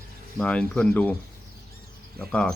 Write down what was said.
มาให้เพื่อนดู แล้วก็